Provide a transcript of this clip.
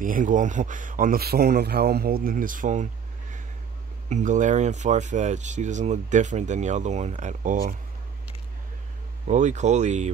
The angle I'm on the phone of how I'm holding this phone. Galarian Farfetch'd. He doesn't look different than the other one at all. Rolycoly,